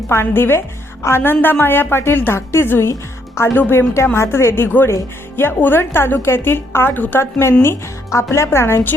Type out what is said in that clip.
पाणदिवे, आनंदामाया पाटील धाकटी जुई, आलू बेमट्या म्हात्रे दिघोडे या उरण तालुक्यातील 8 हुतात्म्यांनी आपल्या प्राणांची.